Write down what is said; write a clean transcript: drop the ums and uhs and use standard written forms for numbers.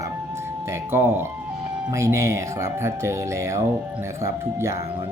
แต่ก็ ไม่แน่ครับถ้าเจอแล้วนะครับทุกอย่างมัน